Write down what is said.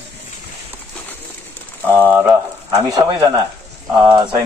र हामी सबैजना चाहिँ।